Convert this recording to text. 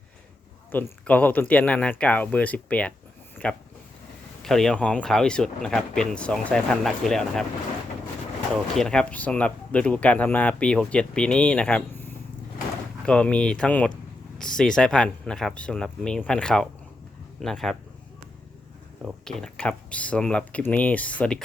ต้นกอหกต้นเตี้ยน่าน59เบอร์ 18 กับ ข้าวเหนียวหอมขาววิสุทธ์นะครับ เป็น 2 สายพันธุ์หลักอยู่แล้วนะครับ โอเคนะครับสำหรับฤดูการทำนาปี 67 ปีนี้นะครับ ก็มีทั้งหมด 4 สายพันธุ์นะครับสำหรับมิงพันธุ์เขา นะครับ โอเคนะครับสำหรับคลิปนี้สวัสดี